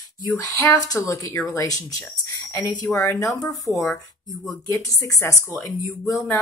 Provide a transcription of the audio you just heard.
You have to look at your relationships. And if you are a number 4, you will get to Success School and you will not